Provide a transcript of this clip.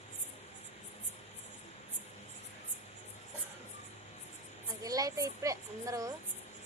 మాకు ఇల్లు అయితే ఇప్పుడే అందరూ.